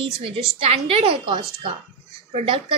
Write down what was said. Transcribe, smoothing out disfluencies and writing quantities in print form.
बीच में जो स्टैंडर्ड है कॉस्ट का, प्रोडक्ट का।